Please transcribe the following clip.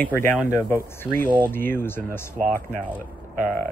Think we're down to about 3 old ewes in this flock now that